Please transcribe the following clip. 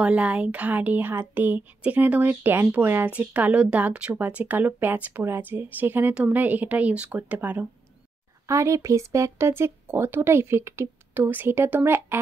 গলায়, ঘাড়ে, হাতে, যেখানে তোমাদের ট্যান পড়ে আছে, কালো দাগ ছোপ আছে, কালো প্যাচ পড়ে আছে, সেখানে তোমরা এটা ইউজ করতে পারো। আর এই ফেস প্যাকটা যে কতটা ইফেক্টিভ, তো সেটা তোমরা।